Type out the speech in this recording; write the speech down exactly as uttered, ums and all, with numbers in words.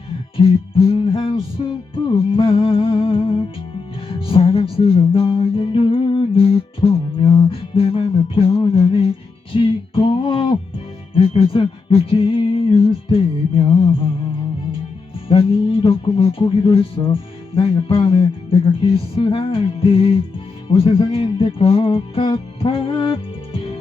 깊은 한숨뿐만. 사랑스러운 너의 눈을 보며 내 맘을 편안해지고 내가 저를 지을 때면 난 이런 꿈을 꾸기로 했어. 나의 밤에 내가 키스할 때 온 세상이 내 것 같아.